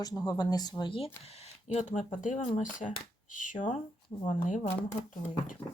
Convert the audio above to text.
Кожного вони свої. І от ми подивимося, що вони вам готують.